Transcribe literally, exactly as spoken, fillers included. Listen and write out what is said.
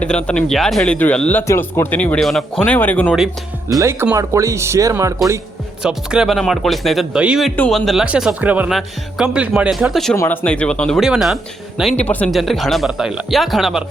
ಅಂತ ನಿಮ್ಗೆ ಯಾರು ಹೇಳಿದ್ರು ಎಲ್ಲ ತಿಳಿಸ್ಕೊಡ್ತೀನಿ. ವಿಡಿಯೋನ ಕೊನೆವರೆಗೂ ನೋಡಿ, ಲೈಕ್ ಮಾಡ್ಕೊಳ್ಳಿ, ಶೇರ್ ಮಾಡ್ಕೊಳ್ಳಿ, ಸಬ್ಸ್ಕ್ರೈಬನ್ನು ಮಾಡ್ಕೊಳ್ಳಿ ಸ್ನೇಹಿತರೆ. ದಯವಿಟ್ಟು ಒಂದು ಲಕ್ಷ ಸಬ್ಸ್ಕ್ರೈಬರ್ನ ಕಂಪ್ಲೀಟ್ ಮಾಡಿ ಅಂತ ಹೇಳ್ತಾ ಶುರು ಮಾಡೋ ಸ್ನೇಹಿತರೆ. ಇವತ್ತೊಂದು ವಿಡಿಯೋನ ನೈಂಟಿ ಪರ್ಸೆಂಟ್ ಜನರಿಗೆ ಹಣ ಬರ್ತಾ ಇಲ್ಲ. ಯಾಕೆ ಹಣ ಬರ್ತಾ